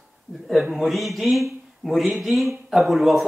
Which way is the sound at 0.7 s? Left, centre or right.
Centre.